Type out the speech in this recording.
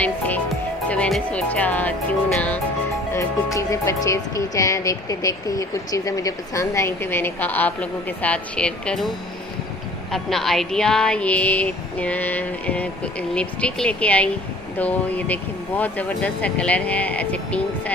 से, तो मैंने सोचा क्यों ना कुछ चीज़ें परचेज़ की जाएँ। देखते देखते ये कुछ चीज़ें मुझे पसंद आई तो मैंने कहा आप लोगों के साथ शेयर करूं अपना आइडिया। ये लिपस्टिक लेके आई दो, ये देखिए बहुत ज़बरदस्त सा कलर है, ऐसे पिंक सा।